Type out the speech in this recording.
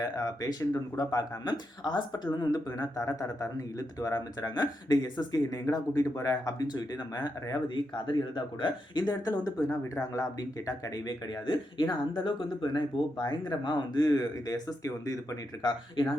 பேஷண்ட்டுன்னு கூட பார்க்காம ஹாஸ்பிட்டல்லேருந்து வந்து பார்த்தீங்கன்னா தர தர தரன்னு இழுத்துட்டு வர ஆரம்பிச்சுறாங்க. டேய் எஸ்எஸ்கே, என்ன எங்கடா கூட்டிட்டு போற அப்படின்னு சொல்லிட்டு நம்ம ரேவதி கதறி எழுதா கூட இந்த இடத்துல வந்து பார்த்தீங்கன்னா விடுறாங்களா அப்படின்னு கேட்டால் கிடையவே கிடையாது. ஏன்னா அந்த அளவுக்கு வந்து பார்த்தீங்கன்னா இப்போ பயங்கரமா வந்து இந்த எஸ்எஸ்கே வந்து இது பண்ணிட்டு இருக்கான். ஏன்னா